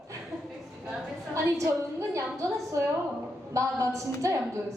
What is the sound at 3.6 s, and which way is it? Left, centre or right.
Speech, right.